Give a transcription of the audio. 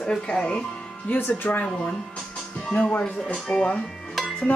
Okay, use a dry one, no worries at all. So now